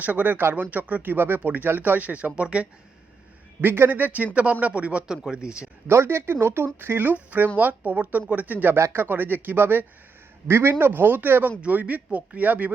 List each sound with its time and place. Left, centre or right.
0.0 s speech: right
3.6 s speech: right
4.6 s speech: right
5.9 s speech: right
8.7 s speech: right
10.4 s speech: right